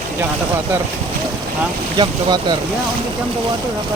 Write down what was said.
Jump the water. Ha? Jump the water. Yeah, only jump the water.